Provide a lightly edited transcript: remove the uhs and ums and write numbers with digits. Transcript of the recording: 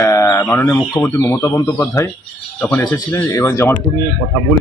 মাননীয় মুখ্যমন্ত্রী মমতা বন্দ্যোপাধ্যায় তখন এসেছিলেন এবং জামালপুর নিয়ে কথা বলে।